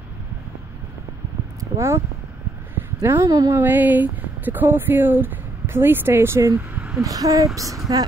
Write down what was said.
Well, now I'm on my way to Caulfield Police Station in hopes that